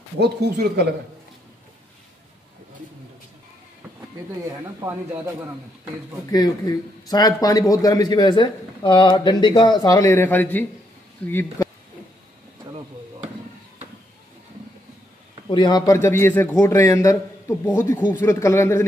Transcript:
बहुत खूबसूरत कलर है। ये तो ये है ना, पानी ज़्यादा गर्म है, तेज पानी। ओके ओके, शायद पानी बहुत गर्म है इसकी वजह से डंडी का सहारा ले रहे हैं खालिद जी, क्योंकि चलो कोई बात नहीं। और यहाँ पर जब ये इसे घोट रहे हैं अंदर तो बहुत ही खूबसूरत कलर अंदर से।